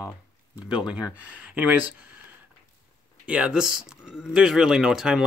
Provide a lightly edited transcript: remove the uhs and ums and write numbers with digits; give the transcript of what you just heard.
the building here. Anyways, yeah, there's really no time